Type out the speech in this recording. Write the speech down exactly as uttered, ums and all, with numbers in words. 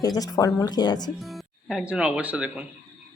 খেয়ে জাস্ট ফলমূল খেয়ে আছি। একজন অবস্থা দেখুন।